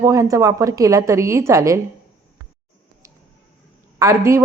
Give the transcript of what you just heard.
पोह्यांचा वापर केला तरीही चालेल. अर्धी.